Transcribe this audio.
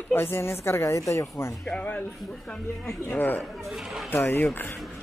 Hoy sí vienes cargadita yo, Juan. Cabal, vos también ahí. Tayuca.